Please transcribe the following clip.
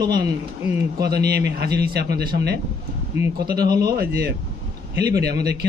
মূল্যবান কথা নিয়ে আমি হাজির হয়েছি আপনাদের সামনে। কথাটা হলো যে হেলিপ্যাডে আমাদের।